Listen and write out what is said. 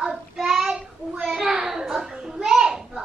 A bed with a crib.